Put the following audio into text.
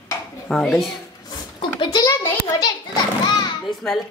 ആ ഗൈസ്, കുപ്പിച്ചില്ല ഇങ്ങോട്ട് എടുത്തതാ. ഗൈസ്.